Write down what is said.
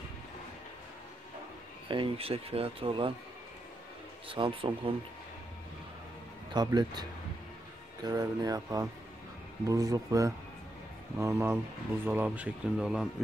En yüksek fiyatı olan Samsung'un tablet görevini yapan buzluk ve normal buzdolabı şeklinde olan.